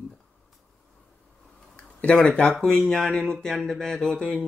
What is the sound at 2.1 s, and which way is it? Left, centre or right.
Speech, centre.